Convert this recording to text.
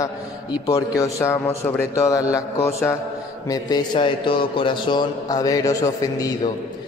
Y porque os amo sobre todas las cosas, me pesa de todo corazón haberos ofendido.